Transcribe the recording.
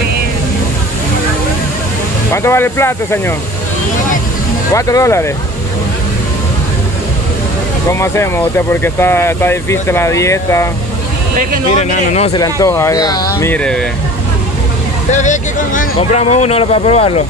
¿Cuánto vale el plato, señor? $4. ¿Cómo hacemos usted? Porque está difícil la dieta. Es que no, mire. Mire, nano, no se le antoja. Mire, ve. Pero ve que con ganas. Compramos uno para probarlo.